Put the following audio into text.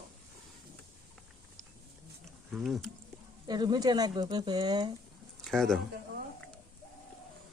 একটু মিটে নাকবে পেঁপে। খায় দেখো।